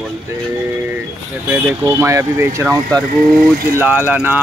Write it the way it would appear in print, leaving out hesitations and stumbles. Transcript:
बोलते पे देखो मैं अभी बेच रहा हूँ तरबूज, लाल अनार।